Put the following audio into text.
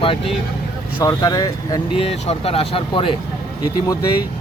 Party সরকারে NDA সরকার আসার পরে ইতিমধ্যেই।